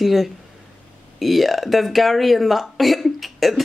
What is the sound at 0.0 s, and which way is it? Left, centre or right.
Speech, centre.